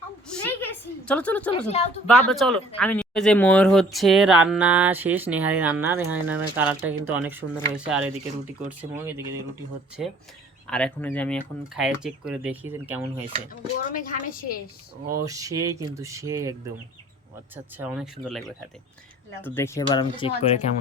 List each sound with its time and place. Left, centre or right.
1.0 s speech: centre
1.5 s speech: left
2.0 s speech: centre
13.5 s a woman's voice: left
15.2 s speech: centre; by 20.6 s left